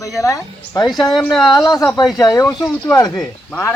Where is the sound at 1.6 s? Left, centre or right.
Left.